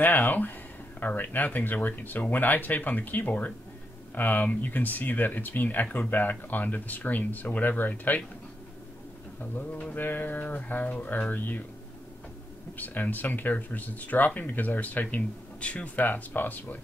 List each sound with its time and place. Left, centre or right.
0.0 s speech: left
9.4 s speech: left
12.7 s speech: left